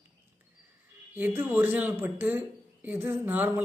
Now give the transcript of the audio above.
எது ஒரிஜினல் பட்டு, எது நார்மல்.